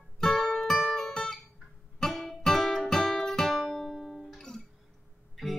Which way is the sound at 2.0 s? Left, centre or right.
Centre.